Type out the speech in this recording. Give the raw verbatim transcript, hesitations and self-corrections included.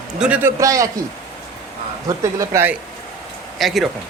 দুটো তো প্রায় একই, ধরতে গেলে প্রায় একই রকম।